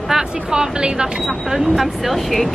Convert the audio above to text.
I actually can't believe that just happened. I'm still shaking.